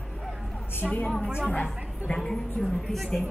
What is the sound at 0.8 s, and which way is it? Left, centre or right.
A woman's voice, left.